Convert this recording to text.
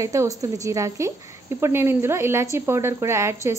అయితే వస్తుంది జీరాకి. ఇప్పుడు నేను ఇందులో ఇలాచీ పౌడర్ కూడా యాడ్ చేసి.